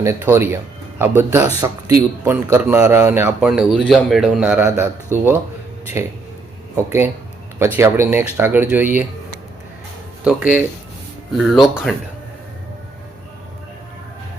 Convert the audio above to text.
અને થોરિયમ. આ બધા શક્તિ ઉત્પન્ન કરનારા અને આપણને ઉર્જા મેળવનારા ધાતુઓ છે. ઓકે, પછી આપણે નેક્સ્ટ આગળ જોઈએ તો કે લોખંડ.